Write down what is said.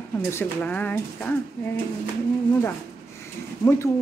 No meu celular, tá? Não dá. Muito.